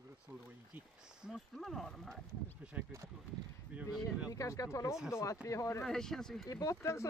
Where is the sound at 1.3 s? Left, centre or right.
Centre.